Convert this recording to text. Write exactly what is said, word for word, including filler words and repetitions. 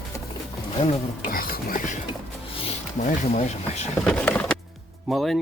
У мене в руках майже. Майже, майже, майже. Маленька.